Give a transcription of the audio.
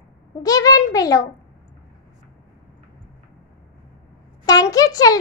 given below. Thank you, children.